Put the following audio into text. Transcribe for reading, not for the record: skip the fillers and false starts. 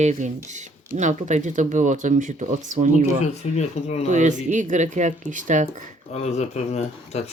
9. No tutaj gdzie to było, co mi się tu odsłoniło. No tu się odsłoniła kontrolna. Tu jest Y jakiś, tak. Ale zapewne ta.